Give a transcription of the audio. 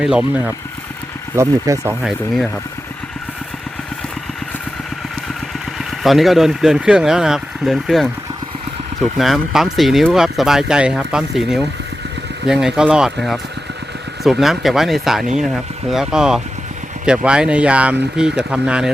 ไม่ล้มนะครับ ล้มอยู่แค่สองไหตรงนี้นะครับ ตอนนี้ก็เดินเครื่องแล้วนะครับ เดินเครื่อง สูบน้ำปั๊ม4 นิ้วครับ สบายใจครับ ปั๊ม4 นิ้ว ยังไงก็รอดนะครับ สูบน้ำเก็บไว้ในสระนี้นะครับ แล้วก็เก็บไว้ในยามที่จะทำนาใน